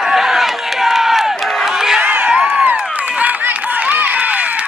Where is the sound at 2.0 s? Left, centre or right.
Right.